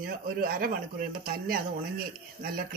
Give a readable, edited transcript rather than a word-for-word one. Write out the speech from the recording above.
ഒരു അരമണിക്കൂർ കഴിയുമ്പോൾ തന്നെ അത് ഉണങ്ങി നല്ല.